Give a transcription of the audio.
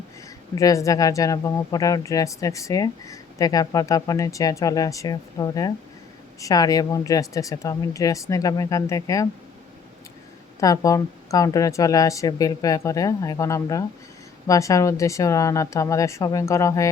Dress দেখার জন্য এবং উপরেও ড্রেস দেখছি। দেখার পর তারপর নিচে চলে আসি ফ্লোরে, শাড়ি এবং ড্রেস দেখছি। তো আমি ড্রেস নিলাম এখান থেকে। তারপর কাউন্টারে চলে আসি বিল পে করে। এখন আমরা বাসার উদ্দেশ্যে রওনা। তো আমাদের শপিং করা হয়ে।